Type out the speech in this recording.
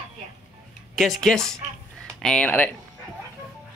Guys, guys. Enak rek.